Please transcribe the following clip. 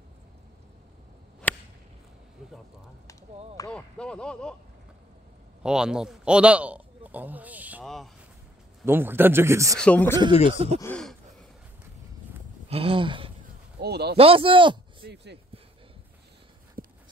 그렇지 않았어. 나와, 나와, 나와, 나와. 안 나왔. 나, 씨. 너무 극단적이었어. 너무 극단적이었어. 아. 나왔어. 나왔어요! 세이프, 세이프.